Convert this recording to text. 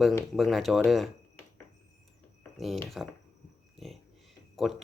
เบิ่งหน้าจอเด้อ นี่นะครับ นี่ กด